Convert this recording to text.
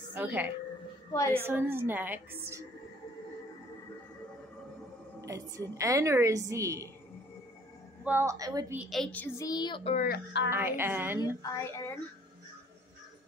Okay. This one's next. It's an N or a Z? Well, it would be HZ or I N. I N.